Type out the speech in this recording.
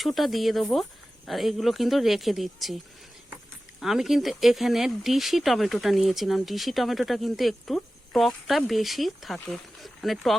কিছুটা দিয়ে দেবো, আর এগুলো কিন্তু রেখে দিচ্ছি। আমি কিন্তু এখানে ডিশি টমেটোটা নিয়েছিলাম। ডিশি টমেটোটা কিন্তু একটু টকটা বেশি থাকে, মানে টক।